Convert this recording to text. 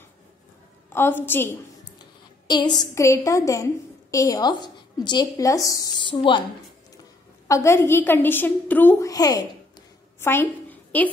Of j is greater than a of j plus 1. अगर ये condition true है, fine. If